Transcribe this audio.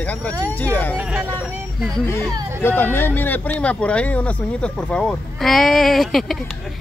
Alejandra Chinchilla. Y yo también, mire, prima, por ahí, unas uñitas, por favor. Ey.